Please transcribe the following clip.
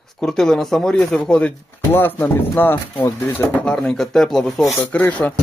Скрутили на саморізи, виходить класна, міцна, ось дивіться, гарненька, тепла, висока криша.